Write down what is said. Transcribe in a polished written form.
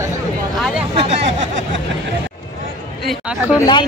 आंखों में।